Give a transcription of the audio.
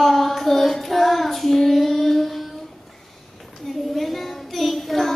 All could come true. And when I think